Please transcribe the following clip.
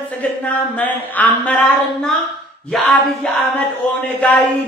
የብልጽግና አመራርና የአብይ አህመድ ኦነጋዊ።